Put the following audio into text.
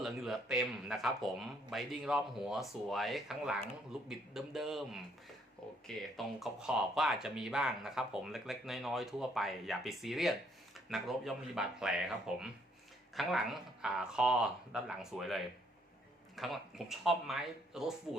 เหลือเต็มนะครับผม binding รอบหัวสวยข้างหลังลูกบิดเดิมๆโอเค ตรงขอบๆก็อาจจะมีบ้างนะครับผมเล็กๆ น้อยๆทั่วไปอย่าไปซีเรียสนักรบย่อมมีบาดแผลครับผม ข้างหลังคอด้านหลังสวยเลย ข้างหลังผมชอบไม้ rosewood.